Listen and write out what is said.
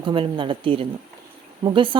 നടത്തിയിരുന്നു. മുഗൾ.